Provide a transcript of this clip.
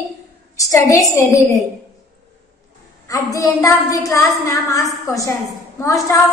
Studies very well. At the end of the class, ma'am asked questions. Most of